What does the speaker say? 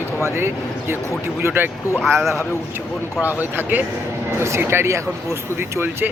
তোমাদের যে খুঁটি পুজোটা একটু আলাদাভাবে উদযাপন করা হয়ে থাকে, তো সেটারই এখন প্রস্তুতি চলছে।